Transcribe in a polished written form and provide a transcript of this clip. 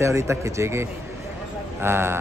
Ahorita que llegue a